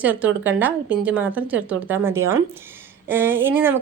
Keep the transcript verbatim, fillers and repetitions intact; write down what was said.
ചേർത്ത് കൊടുക്കണ്ട, ഒരു പിഞ്ച് മാത്രം ചേർത്ത് കൊടുത്താൽ മതിയാവും. ഇനി നമുക്ക്.